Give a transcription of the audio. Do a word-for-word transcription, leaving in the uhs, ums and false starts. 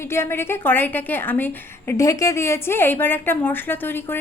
মিডিয়ামে রেখে কড়াইটাকে আমি ঢেকে দিয়েছি। এইবার একটা মশলা তৈরি করে।